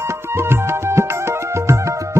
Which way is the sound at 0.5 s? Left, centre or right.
Right.